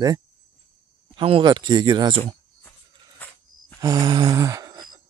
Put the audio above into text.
네? 항우가 이렇게 얘기를 하죠. 아.